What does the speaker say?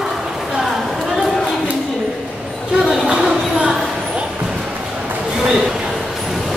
さあ、田中選手、今日の意気込みは？意気込み。